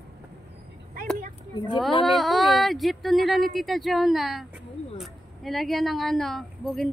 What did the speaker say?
Ay, may akyat. Yung jeep namin to eh. Oh, jeep to nila ni Tita Jonah. Oo nga. Nilagyan ng ano, bugin.